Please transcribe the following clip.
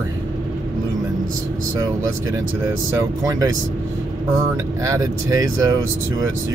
Lumens. So let's get into this. So Coinbase Earn added Tezos to it, so you